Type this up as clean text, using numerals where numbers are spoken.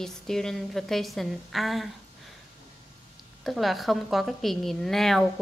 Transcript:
Student vacation A, tức là không có cái kỳ nghỉ nào.